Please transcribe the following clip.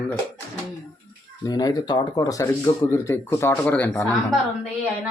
నేనైతే తోటకూర సరిగ్గా కుదిరితే ఎక్కువ తోటకూర తింటాను. సాంబార్ ఉంది అయినా.